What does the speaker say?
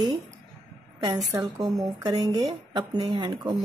Pencil को move करेंगे, अपने हैंड को।